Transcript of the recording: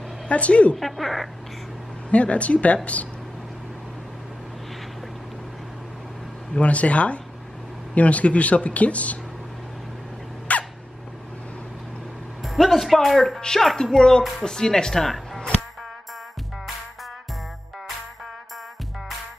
That's you. Yeah, that's you, Peps. You want to say hi? You want to give yourself a kiss? Live inspired, shock the world. We'll see you next time.